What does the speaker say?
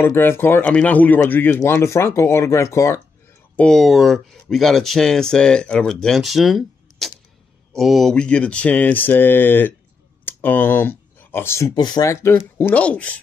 Autograph card. I mean, not Julio Rodriguez, Wander Franco autograph card. Or we got a chance at a redemption. Or we get a chance at a superfractor. Who knows?